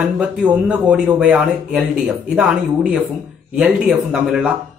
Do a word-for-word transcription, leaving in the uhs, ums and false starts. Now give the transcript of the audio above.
അൻപത്തി ഒന്ന് കോടി രൂപയാണ് L D F. ഇതാണ് യു ഡി എഫും എൽ ഡി എഫും തമ്മിലുള്ള